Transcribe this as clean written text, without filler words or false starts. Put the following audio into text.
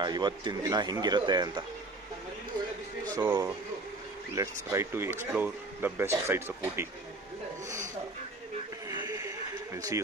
ಇವತ್ತಿನ ದಿನ ಹೆಂಗಿರುತ್ತೆ ಅಂತ. So let's try to explore the best sites of Ooty. Will see you.